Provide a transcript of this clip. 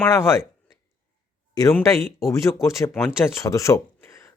মারা হয়, এরমটাই অভিযোগ করছে পঞ্চায়েত সদস্য।